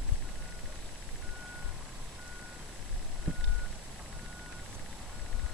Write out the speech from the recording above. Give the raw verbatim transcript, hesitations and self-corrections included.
(no speech)